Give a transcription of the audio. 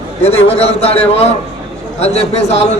ఏదో ఇవ్వగలుగుతాడేమో అని చెప్పేసి ఆలోచన.